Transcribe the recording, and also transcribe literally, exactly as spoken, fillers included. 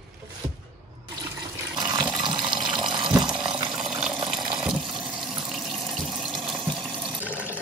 (no speech)